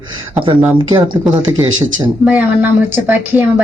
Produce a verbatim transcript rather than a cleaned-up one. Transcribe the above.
আপনার নাম কি আর আপনি কোথা থেকে এসেছেন? ভাই, আমার নাম হচ্ছে পাখি, আমার।